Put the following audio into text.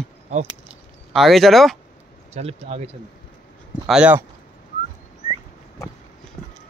आओ आगे चलो, चल आगे चल, आ जाओ।